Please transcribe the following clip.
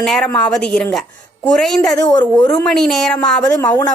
நேரமாவது இருங்க. குறைந்தது ஒரு மணி நேரமாவது மௌன.